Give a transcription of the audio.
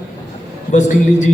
बसलेली जी.